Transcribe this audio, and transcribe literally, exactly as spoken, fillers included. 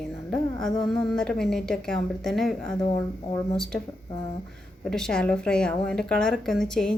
ചെയ്യുന്നുണ്ട്. അതൊന്ന് ഒന്നര മിനിറ്റൊക്കെ ആകുമ്പോഴത്തേന് അത് ഓൾമോസ്റ്റ് ഒരു ഷാലോ ഫ്രൈ ആവും. അതിന്റെ കളറൊക്കെ ഒന്ന് ചേഞ്ച്.